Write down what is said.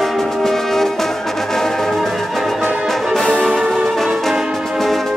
(no speech)